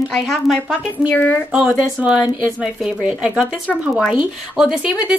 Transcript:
I have my pocket mirror. Oh, this one is my favorite. I got this from Hawaii. Oh, the same with this.